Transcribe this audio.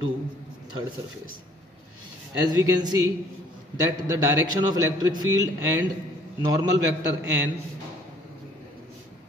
To third surface. As we can see that the direction of electric field and normal vector n.